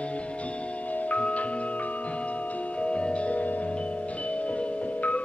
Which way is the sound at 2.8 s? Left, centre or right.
Left.